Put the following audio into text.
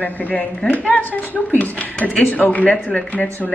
Lekker denken. Ja, het zijn snoepies. Het is ook letterlijk net zo